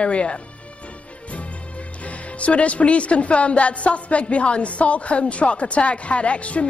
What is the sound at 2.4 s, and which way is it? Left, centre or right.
A woman's voice, left.